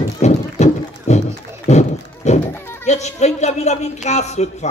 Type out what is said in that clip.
Jetzt springt er wieder wie ein Grashüpfer.